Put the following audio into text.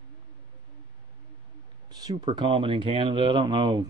Super common in Canada. I don't know.